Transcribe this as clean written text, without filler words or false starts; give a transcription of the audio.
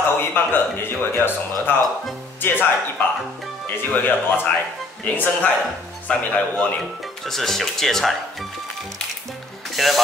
头鱼半个，也就会叫宋河头，芥菜一把，也就会叫大菜，原生态的，上面还有蜗牛，这是小芥菜。现在把。